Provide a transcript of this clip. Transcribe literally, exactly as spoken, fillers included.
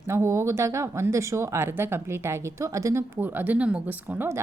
ನಾವು ಹೋದಾಗ ಒಂದು ಶೋ ಅರ್ಧ ಕಂಪ್ಲೀಟ್ ಆಗಿತ್ತು. ಅದನ್ನು ಪೂ ಅದನ್ನು ಮುಗಿಸ್ಕೊಂಡು. ಅದು.